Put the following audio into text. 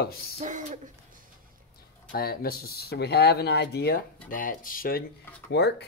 Mr. We have an idea that should work.